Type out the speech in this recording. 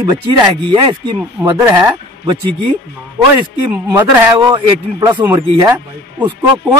बच्ची रह गई है, इसकी मदर है बच्ची की, और इसकी मदर है वो 18+ उम्र की है, उसको कौन।